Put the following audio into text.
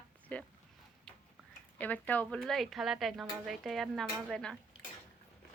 এবারটা ও বললো এই থালাটাই নামাবে, এটাই আর নামাবে না।